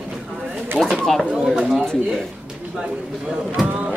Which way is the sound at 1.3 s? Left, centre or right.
Centre.